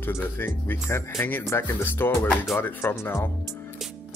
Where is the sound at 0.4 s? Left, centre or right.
Left.